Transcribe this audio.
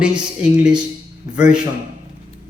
English Version.